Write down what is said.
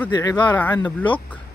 عبارة عن بلوك.